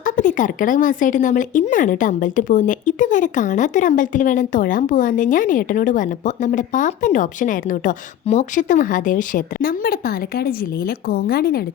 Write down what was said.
അപ്പോൾ ഈ കർക്കിടക മാസമായിട്ട് നമ്മൾ ഇന്നാണ് കേട്ടോ അമ്പലത്തിൽ പോകുന്നത്. ഇതുവരെ കാണാത്തൊരു അമ്പലത്തിൽ വേണം തൊഴാൻ പോകാമെന്ന് ഞാൻ ഏട്ടനോട് പറഞ്ഞപ്പോൾ നമ്മുടെ പാപ്പന്റെ ഓപ്ഷൻ ആയിരുന്നു കേട്ടോ മോക്ഷത്ത് മഹാദേവ ക്ഷേത്രം. നമ്മുടെ പാലക്കാട് ജില്ലയിലെ കോങ്ങാടിനടുത്ത്.